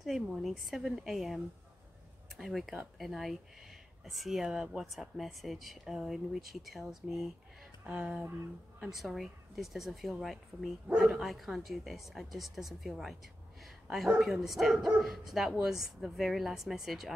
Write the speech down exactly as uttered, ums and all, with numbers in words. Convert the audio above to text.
Saturday morning, seven A M, I wake up and I see a WhatsApp message uh, in which he tells me, um, I'm sorry, this doesn't feel right for me. I don't, I can't do this. It just doesn't feel right. I hope you understand. So that was the very last message.